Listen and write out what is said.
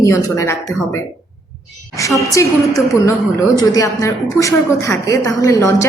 নিয়ন্ত্রণে রাখতে হবে। সবচেয়ে গুরুত্বপূর্ণ হলো, যদি আপনার উপসর্গ থাকে তাহলে লজ্জা।